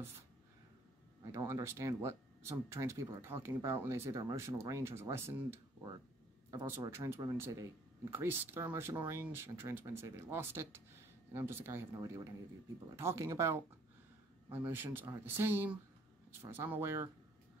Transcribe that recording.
I don't understand what some trans people are talking about when they say their emotional range has lessened, or I've also heard trans women say they increased their emotional range, and trans men say they lost it. And I'm just like, I have no idea what any of you people are talking about. My emotions are the same, as far as I'm aware.